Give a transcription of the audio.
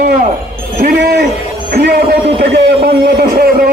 যিনি ক্রিয়াবধূ থেকে বাংলাদেশের।